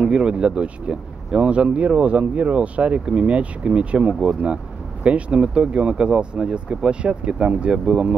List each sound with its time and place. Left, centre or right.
0.0 s speech: centre